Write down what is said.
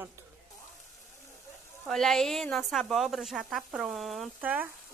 Olha aí, nossa abóbora já tá pronta.